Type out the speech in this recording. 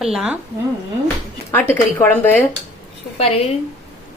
ஆட்டுக்கறி குழம்பு. சூப்பரு.